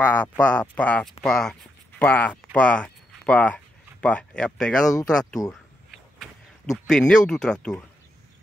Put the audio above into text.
Pá, pá, pá, pá, pá, pá, pá, pá. É a pegada do trator. Do pneu do trator.